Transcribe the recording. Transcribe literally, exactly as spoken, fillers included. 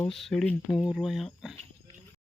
செடி நூறுரூவாயாம்.